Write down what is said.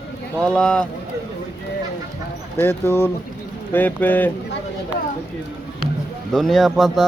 কলা, তেঁতুল, পেঁপে, ধনিয়া পাতা।